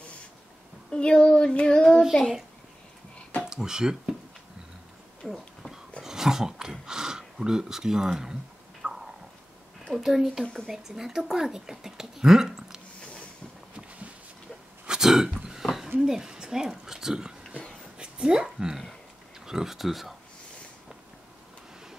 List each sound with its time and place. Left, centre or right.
0.9 s child singing: left
3.4 s speech: centre
5.2 s a sound: centre
8.8 s chewing: right
9.9 s speech: centre
10.4 s speech: centre
10.7 s speech: centre
13.0 s a sound: left
14.9 s throat clearing: centre
15.6 s a sound: centre
16.0 s speech: centre
17.9 s a sound: centre
19.4 s speech: centre